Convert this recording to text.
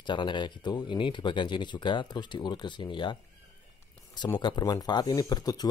Caranya kayak gitu. Ini di bagian sini juga, terus diurut ke sini ya. Semoga bermanfaat. Ini bertujuan.